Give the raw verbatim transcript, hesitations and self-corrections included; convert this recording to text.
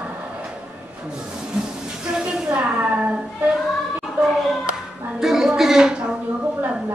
Trương Kinh là tên Kinh Đô mà nếu Cái- cái gì? Cháu nhớ không lầm.